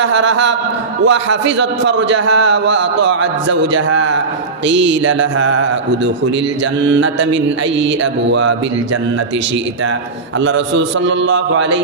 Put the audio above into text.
শাহরাহা ওয়া হাফিজাত ফারজাহা ওয়া আতাআত যাওজাহা কিলা লাহা উদখুলিল জান্নাতা মিন আই আবওয়াবিল জান্নাতি শি'তা। আল্লাহ রাসূল সাল্লাল্লাহু আলাইহি।